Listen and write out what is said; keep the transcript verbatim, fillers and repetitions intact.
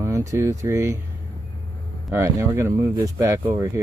One, two, three. All right, now we're gonna move this back over here.